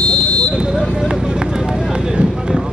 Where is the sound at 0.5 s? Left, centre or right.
Centre.